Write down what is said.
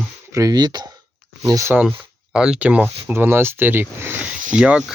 Привіт. Nissan Altima, 12 рік. Як